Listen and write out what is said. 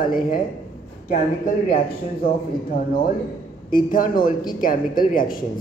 वाले हैं chemical reactions of ethanol, ethanol की केमिकल रिएक्शंस।